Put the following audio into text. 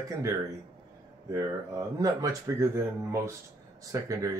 Secondary there, not much bigger than most secondary.